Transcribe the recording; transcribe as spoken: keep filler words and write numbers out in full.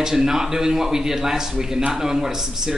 Not doing what we did last week and not knowing what a subsidiary.